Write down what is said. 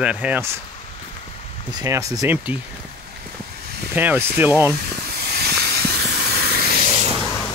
That house. This house is empty. The power's still on.